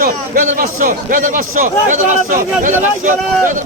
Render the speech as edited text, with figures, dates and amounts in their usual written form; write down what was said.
2500, 2500, 2500, 2500।